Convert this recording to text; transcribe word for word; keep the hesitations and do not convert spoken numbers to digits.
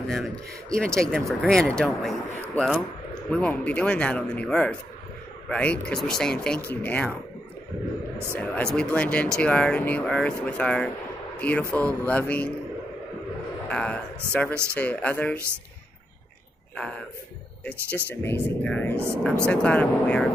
them and even take them for granted, don't we? Well, we won't be doing that on the new earth, right? Because we're saying thank you now. So as we blend into our new earth with our beautiful, loving uh, service to others, uh, it's just amazing, guys. I'm so glad I'm aware of